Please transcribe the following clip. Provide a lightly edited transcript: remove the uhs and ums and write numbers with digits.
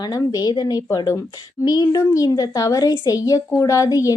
மனம் வேதனைப்படும். மீண்டும் இந்த தவறை செய்யக்கூடாது.